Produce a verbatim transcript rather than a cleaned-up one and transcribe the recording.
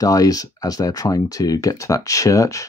dies as they're trying to get to that church.